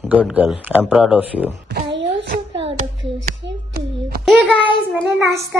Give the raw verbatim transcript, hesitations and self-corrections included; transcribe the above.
Good girl, I am proud of you. I also proud of you. Same to you. Hey guys, मैंने नाश्ता।